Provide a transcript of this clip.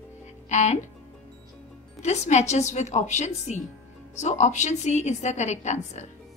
And this matches with option C. So option C is the correct answer.